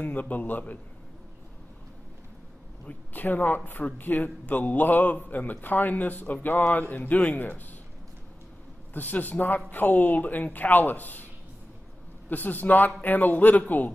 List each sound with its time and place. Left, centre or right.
0.0 s speech: left
2.9 s speech: left
8.9 s a man's voice: left
12.3 s a man's voice: left